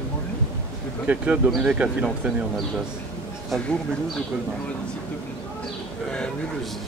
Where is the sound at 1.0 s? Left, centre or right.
Centre.